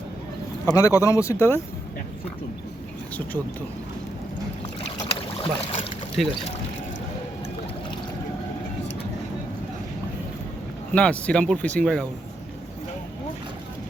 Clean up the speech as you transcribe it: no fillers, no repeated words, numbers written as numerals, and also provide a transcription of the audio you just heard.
আপনাদের কত নম্বর সিট দাদা? 114। 114। বাহ, ঠিক আছে। না, শ্রীরামপুর ফিশিং বাই রাহুল।